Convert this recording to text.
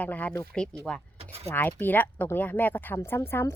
นะคะ ดูคลิปอีกว่า หลายปีแล้วตรงเนี้ยแม่ก็ทำซ้ำๆ